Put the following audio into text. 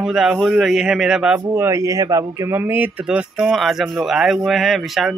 हूँ राहुल, ये है मेरा बाबू और ये है बाबू की मम्मी। तो दोस्तों आज हम लोग आए हुए हैं विशाल।